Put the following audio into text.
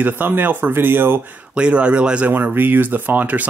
The thumbnail for video. Later I realize I want to reuse the font or something.